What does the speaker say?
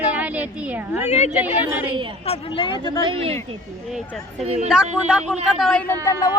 आले ती अजून लई येणार आहे. अजून लई यायच्यात. अजून लई यायचे ती. यायच्यात सगळे. दाखवून दाखवून कटाळा येईल आणि त्यांना.